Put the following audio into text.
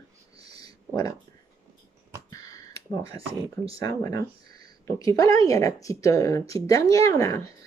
Voilà. Bon, enfin, c'est comme ça, voilà. Donc, et voilà, il y a la petite dernière, là.